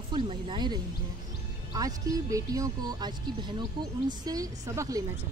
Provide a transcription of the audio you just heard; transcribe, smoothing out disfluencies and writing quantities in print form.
महिलाएं रही हैं। आज की बेटियों को, आज की बहनों को उनसे सबक लेना चाहिए।